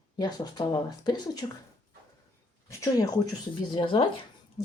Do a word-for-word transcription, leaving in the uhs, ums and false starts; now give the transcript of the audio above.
Я составила списочок, що я хочу собі зв'язати.